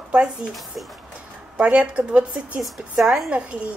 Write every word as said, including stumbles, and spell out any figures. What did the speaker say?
Позиций, порядка двадцати специальных линий.